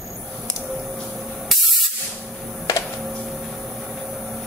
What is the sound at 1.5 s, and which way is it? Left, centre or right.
Spray, centre.